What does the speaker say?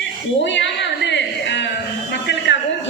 ஓயாம வந்து மக்களுக்காகவும்.